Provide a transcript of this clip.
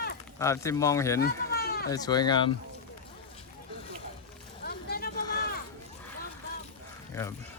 ภาพที่มองเห็นได้สวยงาม ครับ